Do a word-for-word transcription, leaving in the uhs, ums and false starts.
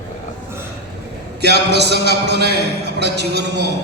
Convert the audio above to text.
કે આ પ્રસંગ આપણને આપણા જીવનમાં.